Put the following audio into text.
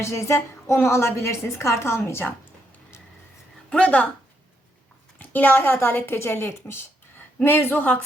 Enerjinize onu alabilirsiniz. Kart almayacağım. Burada ilahi adalet tecelli etmiş. Mevzu.